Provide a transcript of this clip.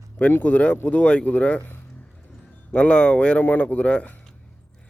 பெண் குதிரை, புதுவாய் குதிரை, நல்லா உயரமான குதிரை.